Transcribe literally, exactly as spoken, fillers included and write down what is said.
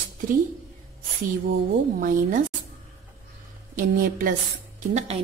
three C O O minus Na plus కింద.